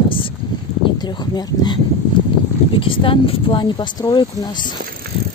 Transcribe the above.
У нас не трехмерная. Узбекистан в плане построек у нас.